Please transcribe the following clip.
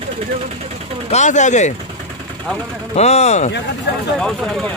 कहाँ से आ गए? हाँ।